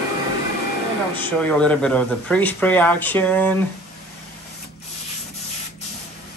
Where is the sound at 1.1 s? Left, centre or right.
Centre.